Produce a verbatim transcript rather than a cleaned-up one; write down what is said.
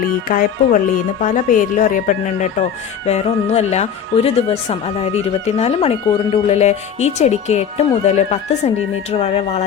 കയപ്പ് വള്ളി എന്ന് പല പേരിലും അറിയപ്പെടുന്നുണ്ട് കേട്ടോ. വേറെ ഒന്നുമല്ല, ഒരു ദിവസം, അതായത് ഇരുപത്തിനാല് മണിക്കൂറിന്റെ ഉള്ളിൽ ഈ ചെടിക്ക് എട്ട് മുതൽ പത്ത് സെൻറ്റിമീറ്റർ വരെ വള.